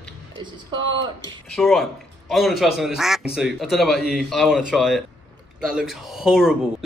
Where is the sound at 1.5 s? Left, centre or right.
Centre.